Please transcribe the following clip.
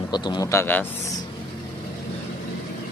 কত মোটা গাছ।